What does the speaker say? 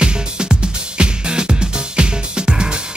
(no speech)